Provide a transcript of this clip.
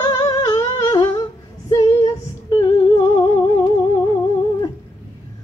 Say yes, Lord.